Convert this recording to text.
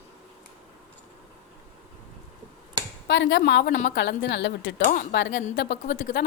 பாருங்கள், மாவை நம்ம கலந்து நல்லா விட்டுட்டோம். பாருங்கள், இந்த பக்குவத்துக்கு தான்.